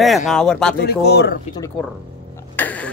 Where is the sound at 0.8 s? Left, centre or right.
Left.